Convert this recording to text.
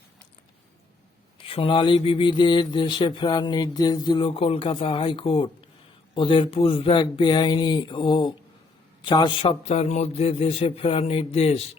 সোনালী বিবিদের দেশে ফেরার নির্দেশ দিল কলকাতা হাইকোর্ট। ওদের পুশব্যাক বেআইনি ও 4 সপ্তাহের মধ্যে দেশে ফেরার নির্দেশ।